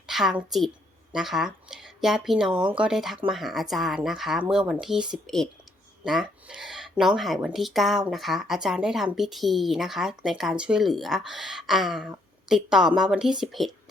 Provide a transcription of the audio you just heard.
ทางจิตนะคะ ญาติพี่น้องก็ได้ทักมาหาอาจารย์นะคะ เมื่อวันที่ 11 นะ น้องหายวันที่ 9 นะคะ อาจารย์ได้ทำพิธีนะคะ ในการช่วยเหลือ ติดต่อมาวันที่ 11